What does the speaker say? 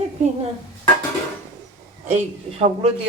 এই সবগুলো দিয়ে।